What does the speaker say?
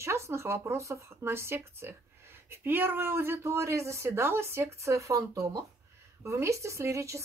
Частных вопросов на секциях. В первой аудитории заседала секция фантомов вместе с лирическим.